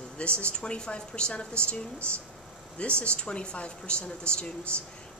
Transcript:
This is 25% of the students, this is 25% of the students,